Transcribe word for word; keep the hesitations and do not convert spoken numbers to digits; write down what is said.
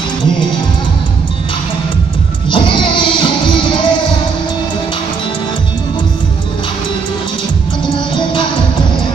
Yeah. Yeah, yeah. 언제나.